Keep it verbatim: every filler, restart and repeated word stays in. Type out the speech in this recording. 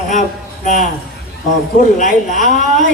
ครับนะขอบคุณหลายๆ